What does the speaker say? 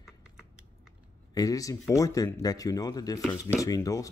It is important that you know the difference between those